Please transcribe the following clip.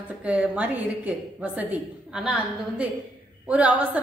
மாதிரி இருக்குது வசதி. ஆனால் அது வந்து ஒரு அவசர.